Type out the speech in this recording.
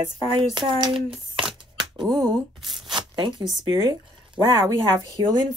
Fire signs. Ooh, thank you, Spirit. Wow, we have healing.